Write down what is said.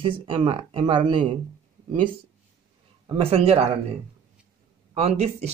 This is mRNA, means messenger RNA. On this.